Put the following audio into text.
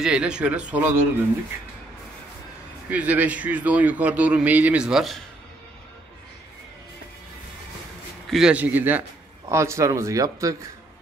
Ile şöyle sola doğru döndük. %5, %10 yukarı doğru meylimiz var. Güzel şekilde alçılarımızı yaptık.